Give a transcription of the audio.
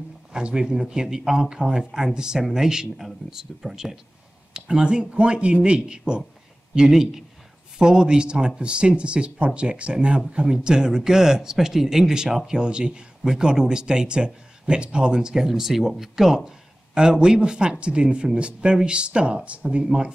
As we've been looking at the archive and dissemination elements of the project. And I think quite unique, well, unique for these type of synthesis projects that are now becoming de rigueur, especially in English archaeology. We've got all this data, let's pile them together and see what we've got. We were factored in from the very start. I think Mike